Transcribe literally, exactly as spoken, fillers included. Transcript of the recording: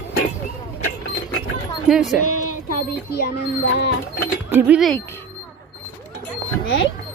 Neyse. Ve tabii ki yanında. Dibidek. Ne?